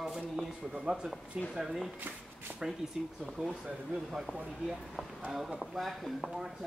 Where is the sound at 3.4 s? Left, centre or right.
Right.